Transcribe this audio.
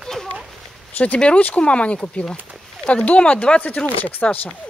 Что, тебе ручку мама не купила? Так дома 20 ручек, Саша.